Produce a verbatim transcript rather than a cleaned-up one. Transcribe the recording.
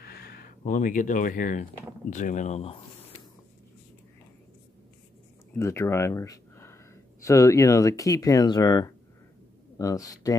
Well, let me get over here and zoom in on the, the drivers. So, you know, the key pins are uh, standard.